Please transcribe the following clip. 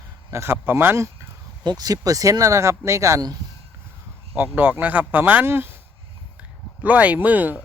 นะครับ ประมาณ 60% แล้วนะครับ ในการออกดอกนะครับ ประมาณ 100 มื้อ